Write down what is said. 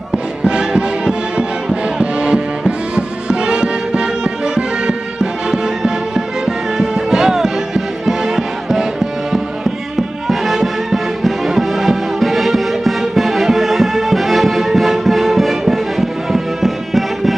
(no speech)